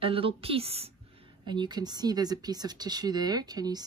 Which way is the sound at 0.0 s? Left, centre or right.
Centre.